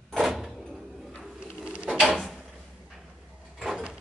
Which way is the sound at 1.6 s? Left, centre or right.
Centre.